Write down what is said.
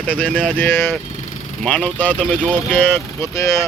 માટે થઈને આજે માનવતા તમે જુઓ કે પોતે.